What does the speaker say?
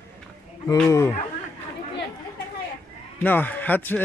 Hú. Na, hát.